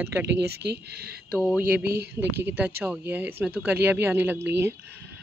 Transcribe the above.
Cutting इसकी, तो ये भी देखिए कितना अच्छा हो गया है। इसमें तो कलियाँ भी आने लग गई हैं।